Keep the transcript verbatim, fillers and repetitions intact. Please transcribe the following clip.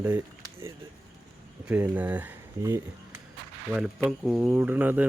ഇത് പിന്നെ ഈ വലിപ്പം കൂടുന്നത്.